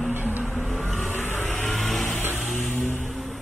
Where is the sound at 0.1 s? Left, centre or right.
Right.